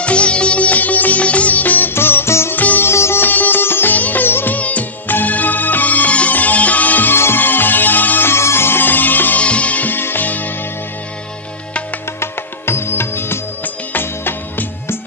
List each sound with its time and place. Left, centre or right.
0.0 s music: left
2.0 s music: left
2.5 s music: left
2.8 s music: left
3.2 s music: left
4.6 s music of bollywood: left
5.1 s music: left
7.2 s music: left
8.3 s music: left
9.4 s music: left
12.2 s music: left